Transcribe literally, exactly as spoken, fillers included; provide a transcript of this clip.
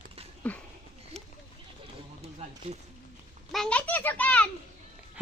ভেঙ্গাইতেছো কেন?